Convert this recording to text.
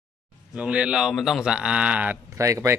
โรงเรียนเรามันต้องสะอาด ใครไป